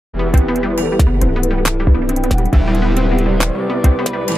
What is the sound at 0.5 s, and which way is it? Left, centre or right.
Music, centre.